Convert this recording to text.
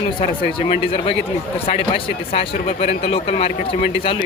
सरासरीची मंडी जर बघितली तर 550 ते 600 रुपयेपर्यंत लोकल मार्केटची मंडी चालू आहे.